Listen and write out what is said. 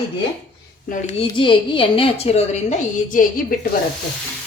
ಹೀಗೆ ನೋಡಿ, ಈಸಿಯಾಗಿ ಎಣ್ಣೆ ಹಚ್ಚಿರೋದ್ರಿಂದ ಈಸಿಯಾಗಿ ಬಿಟ್ಟು ಬರುತ್ತೆ.